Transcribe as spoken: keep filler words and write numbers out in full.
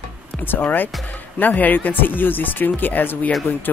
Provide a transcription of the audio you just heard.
It's all right. Now here you can see use stream key, as we are going to.